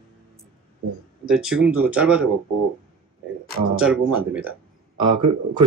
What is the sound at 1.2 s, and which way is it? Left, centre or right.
Speech, centre.